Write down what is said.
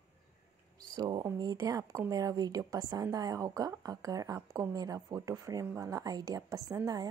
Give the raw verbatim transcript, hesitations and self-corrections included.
सो, उम्मीद है आपको मेरा वीडियो पसंद आया होगा। अगर आपको मेरा फ़ोटो फ्रेम वाला आइडिया पसंद आया।